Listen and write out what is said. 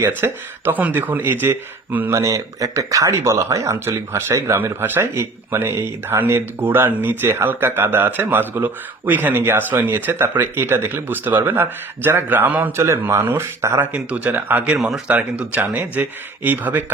গেছে, তখন দেখুন এই যে মানে একটা খাড়ি বলা হয় আঞ্চলিক ভাষায়, গ্রামের ভাষায়, এই মানে এই ধানের গোড়ার নিচে হালকা কাদা আছে, মাছগুলো ওইখানে গিয়ে আশ্রয় নিয়েছে। তারপরে এটা দেখলে বুঝতে পারবেন। আর যারা গ্রাম অঞ্চলের মানুষ তারা কিন্তু, যারা আগের মানুষ তারা কিন্তু জানে যে এইভাবে।